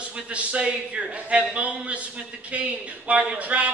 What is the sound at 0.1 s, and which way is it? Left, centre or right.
A man's voice, right.